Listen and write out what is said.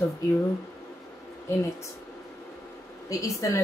Of Iru in it. The Easterners.